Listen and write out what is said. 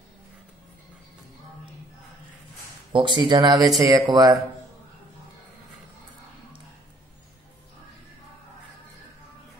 Oxygen આવે છે એકવાર.